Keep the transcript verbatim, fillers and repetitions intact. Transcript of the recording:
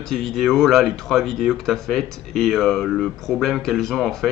Tes vidéos, là, les trois vidéos que tu as faites et euh, le problème qu'elles ont en fait.